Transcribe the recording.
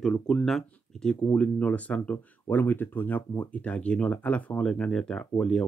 Itolu kunna, i te i kuŋ wulindi noo la santo, wo le mu i te tooɲaa kumoo i te a jee noo la, Ala faŋo le ŋaniyata wolu ye.